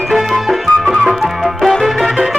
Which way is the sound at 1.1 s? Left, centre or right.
Centre.